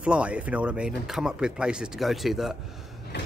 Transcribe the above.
Fly, if you know what I mean, and come up with places to go to that